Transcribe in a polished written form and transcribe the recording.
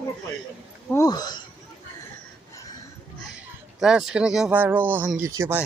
Ooh. That's gonna go viral on YouTube, I